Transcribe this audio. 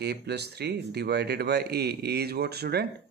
K plus 3 divided by A. A is what, student?